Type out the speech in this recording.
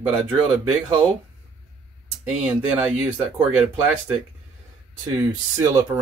But I drilled a big hole, and then I used that corrugated plastic to seal up